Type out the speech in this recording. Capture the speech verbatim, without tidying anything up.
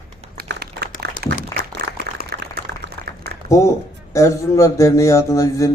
Bu Erzurumlar Derneği adına yüz elli.